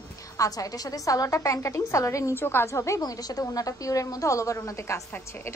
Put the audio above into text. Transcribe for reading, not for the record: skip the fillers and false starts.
আচ্ছা, এটার সাথে সালোয়ারটা প্যান কাটিং, সালোয়ারের নিচেও কাজ হবে এবং এটার সাথে ওড়নাটা পিওরের মধ্যে অল ওভার ওড়নাতে কাজ থাকছে। এটা।